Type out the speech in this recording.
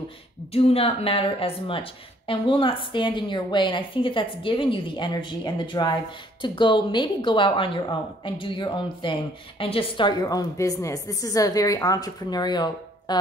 do not matter as much and will not stand in your way. And I think that that's given you the energy and the drive to go, maybe go out on your own and do your own thing and just start your own business. This is a very entrepreneurial